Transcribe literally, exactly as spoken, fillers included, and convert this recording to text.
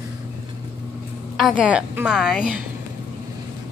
I got my